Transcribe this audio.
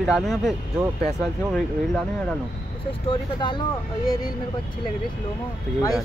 डालूं या फिर जो पैसे वाले थे वो रील डालूं या डालूं? उसे स्टोरी पे डालो। और ये रील मेरे को अच्छी लग रही है स्लोमो। तो ये भाई।